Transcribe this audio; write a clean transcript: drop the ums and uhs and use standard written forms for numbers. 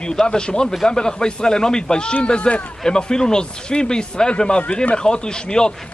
ביהודה ושומרון וגם ברחבי ישראל. הם לא מתביישים בזה, הם אפילו נוזפים בישראל ומעבירים מחאות רשמיות.